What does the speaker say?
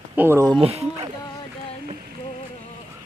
Muro mo.